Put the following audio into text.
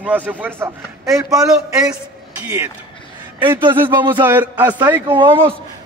No hace fuerza. El palo es quieto. Entonces vamos a ver hasta ahí cómo vamos.